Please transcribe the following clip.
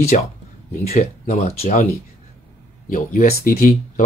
较明确。那么只要你有 USDT 是吧？